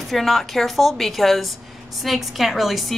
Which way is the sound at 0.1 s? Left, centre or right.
Centre.